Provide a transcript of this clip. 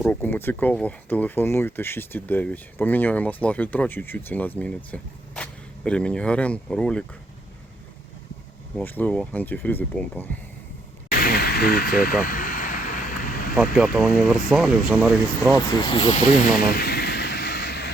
Кому цікаво, телефонуйте, 6,9. Поміняю масла, фільтра, чуть-чуть ціна зміниться. Ремінь ГРМ, ролик, можливо, антифріз і помпа. О, дивіться, яка А5 в універсалі, вже на реєстрації, свіжопригнана.